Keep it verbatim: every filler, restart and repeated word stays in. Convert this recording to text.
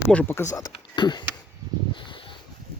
Можу показати.